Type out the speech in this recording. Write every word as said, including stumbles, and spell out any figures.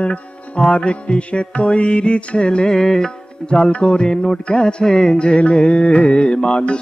আর একটি সে তৈরি ছেলে, জাল করে নোট গেছে জেলে। মানুষ।